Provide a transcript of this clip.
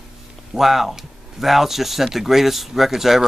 Wow, Val's just sent the greatest records I ever